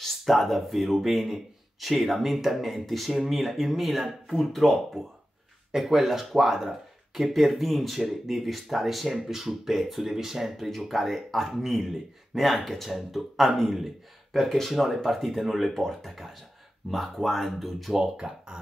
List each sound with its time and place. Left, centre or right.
0.0 s speech: centre
14.3 s speech: centre
18.1 s speech: right